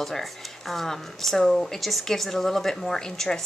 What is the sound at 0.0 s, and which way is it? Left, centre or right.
Speech, centre.